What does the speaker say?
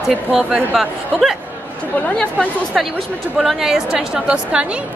Typowe chyba. W ogóle, czy Bolonia w końcu ustaliłyśmy, czy Bolonia jest częścią Toskanii?